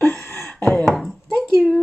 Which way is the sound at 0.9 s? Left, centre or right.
Centre.